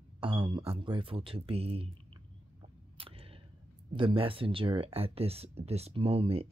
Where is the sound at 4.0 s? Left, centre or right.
Right.